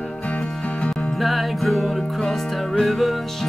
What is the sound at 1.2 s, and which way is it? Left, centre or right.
Music, centre.